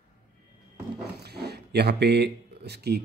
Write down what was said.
यहाँ पे इसकी।